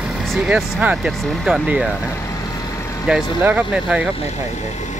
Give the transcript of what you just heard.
CS 570 จอห์นเดียร์นะครับ ใหญ่สุดแล้วครับในไทยครับในไทยใหญ่สุด